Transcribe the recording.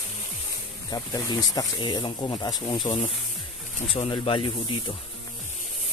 Capital gains tax, eh alam ko mataas po ang zonal value ho dito.